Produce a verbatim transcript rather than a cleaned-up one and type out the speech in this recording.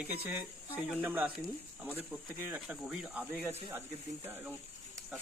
ডেকেছে সেই জন্য আমরা আসিনি। আমাদের প্রত্যেকের একটা গভীর আবেগ আছে আজকের দিনটা এবং।